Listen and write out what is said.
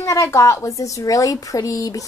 That I got was this really pretty